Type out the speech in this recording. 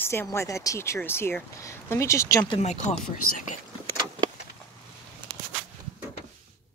Understand why that teacher is here. Let me just jump in my car for a second.